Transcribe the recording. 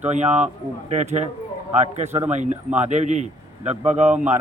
તો અહીંયા ઉગટે છે. હાટકેશ્વર મહાદેવજી લગભગ મારા.